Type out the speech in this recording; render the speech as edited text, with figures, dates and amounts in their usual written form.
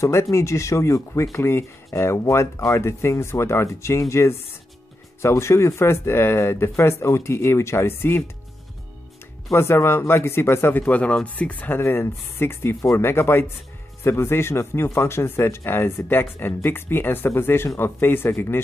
So let me just show you quickly what are the things, what are the changes. So I will show you first the first OTA which I received. It was around, like you see by yourself, it was around 664 megabytes. Stabilization of new functions such as DeX and Bixby, and stabilization of face recognition.